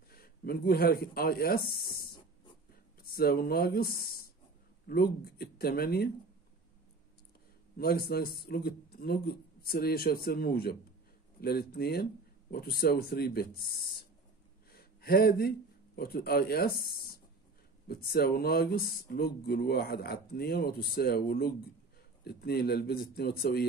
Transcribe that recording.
بنقول هاي IS بتساوي ناقص log الثمانية ناقص ناقص log تصير ايش؟ تصير موجب للاثنين وتساوي 3 bits. هذه IS بتساوي ناقص log الواحد على 2 وتساوي log الاثنين لل base 2 وتساوي.